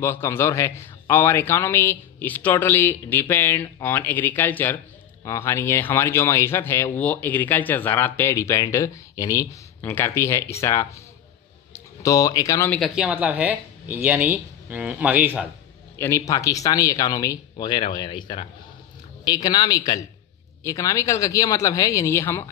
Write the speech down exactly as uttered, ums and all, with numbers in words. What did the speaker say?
बहुत कमज़ोर है। Our economy is totally depend on agriculture। हाँ, ये हमारी जो मईशत है, वो एग्रीकल्चर, ज़राअत पे डिपेंड यानी करती है इस तरह। तो इकोनॉमी का क्या मतलब है? यानी मईशत, यानी पाकिस्तानी इकोनॉमी वगैरह वगैरह इस तरह। इकनॉमिकल, इकनॉमिकल का क्या मतलब है? यानी ये हम।